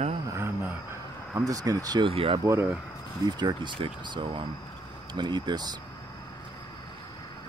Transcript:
I'm just gonna chill here. I bought a beef jerky stick, so I'm gonna eat this.